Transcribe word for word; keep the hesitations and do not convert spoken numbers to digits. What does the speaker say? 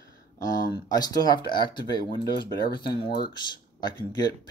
Um, I still have to activate Windows, but everything works. I can get